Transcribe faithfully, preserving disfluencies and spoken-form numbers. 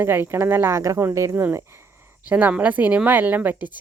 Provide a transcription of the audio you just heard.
കഴിക്കണം എന്നുള്ള ആഗ്രഹം ഉണ്ടായിരുന്നു. പക്ഷെ നമ്മളെ സിനിമ എല്ലാം പറ്റിച്ച്.